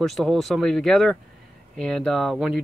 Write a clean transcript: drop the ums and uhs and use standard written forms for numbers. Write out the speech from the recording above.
Push the whole assembly together, and when you